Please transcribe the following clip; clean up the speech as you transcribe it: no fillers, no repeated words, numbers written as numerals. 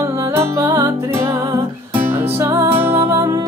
La patria, alzada la.